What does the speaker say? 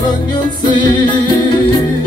Nyonso.